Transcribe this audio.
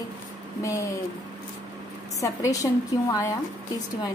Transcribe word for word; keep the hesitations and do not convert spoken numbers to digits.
में सेपरेशन क्यों आया, प्लीज डिवाइन।